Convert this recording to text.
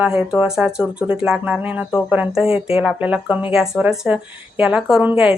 आहे तो असा चुरचुरीत लागणार नाही ना तोपर्यंत हे तेल आपल्याला कमी गॅसवरच याला करून घ्यायचं.